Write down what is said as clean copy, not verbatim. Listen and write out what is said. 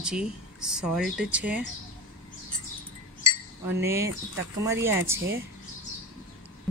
Salt છે અને તકમરિયા છે.